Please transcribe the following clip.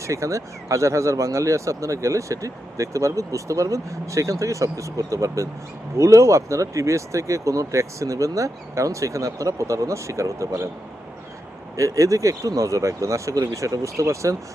সেখানে হাজার হাজার বাঙালি আছে, আপনারা গেলে সেটি দেখতে পারবেন, বুঝতে পারবেন, সেখান থেকে সব কিছু করতে পারবেন। ভুলেও আপনারা টিবিএস থেকে কোনো ট্যাক্সি নেবেন না, কারণ সেখানে আপনারা প্রতারণার শিকার হতে পারেন। এদিকে একটু নজর রাখবেন। আশা করি বিষয়টা বুঝতে পারছেন।